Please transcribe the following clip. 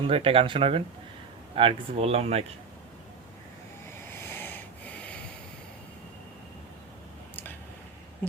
সুন্দর একটা গান শোনাবেন, আর কিছু বললাম নাকি।